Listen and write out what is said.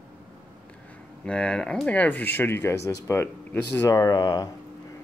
And I don't think I ever showed you guys this, but this is our